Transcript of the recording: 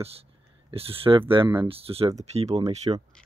Is to serve them and to serve the people and make sure.